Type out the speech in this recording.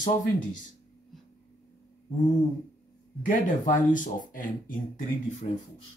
Solving this, we'll get the values of m in three different folds.